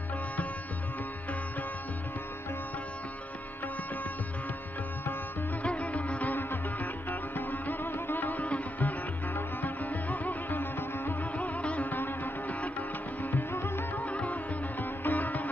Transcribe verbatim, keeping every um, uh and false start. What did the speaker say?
(no speech)